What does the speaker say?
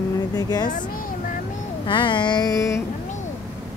Ito guys. Mommy, mommy. Hi. Mommy.